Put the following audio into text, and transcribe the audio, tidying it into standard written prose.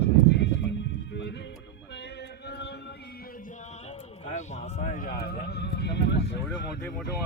काय मासा आहे या. एवढे मोठे मोठे.